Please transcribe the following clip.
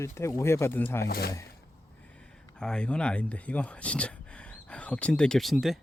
때 오해받은 상황이잖아요. 아, 이건 아닌데. 이거 진짜 엎친데 겹친데.